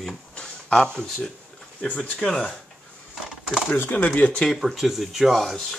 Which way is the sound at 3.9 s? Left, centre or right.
Left.